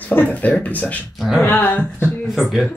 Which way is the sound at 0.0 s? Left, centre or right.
Left.